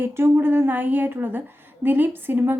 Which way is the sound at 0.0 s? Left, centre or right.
Right.